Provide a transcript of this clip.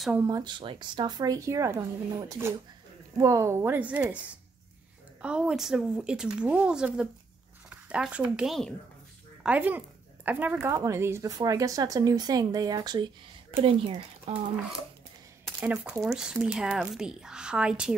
So much like stuff right here, I don't even know what to do. Whoa, what is this? Oh, it's rules of the actual game. I've never got one of these before. I guess that's a new thing they actually put in here. And of course, we have the high tier.